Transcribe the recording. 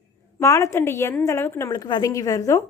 வாழைத்தண்டு எந்த அளவுக்கு நம்மளுக்கு வதங்கி வருதோ